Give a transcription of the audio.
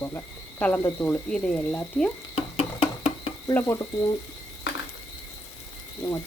கலந்த தூள் இது எல்லாத்தையும் உள்ளே போட்டுக்குவோம். இவங்க.